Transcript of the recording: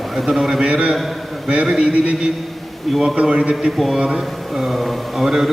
എന്താണ് പറയുക, വേറെ വേറെ രീതിയിലേക്ക് യുവാക്കൾ വഴിതെറ്റി പോകാതെ അവരെ ഒരു